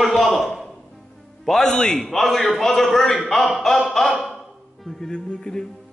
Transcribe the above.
Lava. Bosley! Bosley, your paws are burning. Up, up, up. Look at him, look at him.